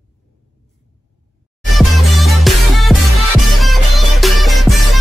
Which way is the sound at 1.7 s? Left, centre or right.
Centre.